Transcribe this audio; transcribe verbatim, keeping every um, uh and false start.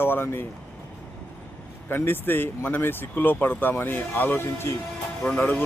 వాళ్ళని ఖండిస్తే మనమే సిక్కులో పడతామని ఆలోచించి రెండు అడుగులు.